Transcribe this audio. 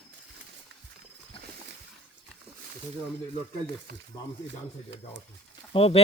আমি লটকাই দেখছি বাম এই ডান সাইডে যাওয়ার সময়। ও।